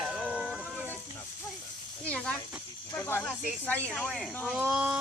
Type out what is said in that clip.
นี่อย่างไร เป็นว่าเสกไส้หน่อย อ๋อ